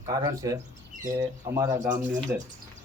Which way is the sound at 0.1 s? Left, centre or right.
Centre.